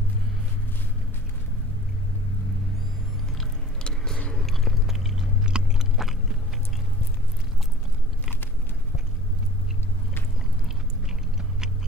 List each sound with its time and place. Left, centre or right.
3.8 s a sound: centre
4.3 s biting: centre
5.2 s chewing: centre
5.9 s biting: centre